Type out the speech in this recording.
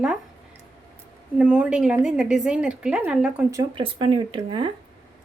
இந்த மோல்டிங்கில் வந்து இந்த டிசைன் இருக்குல்ல, நல்லா கொஞ்சம் ப்ரெஸ் பண்ணி விட்டுருங்க.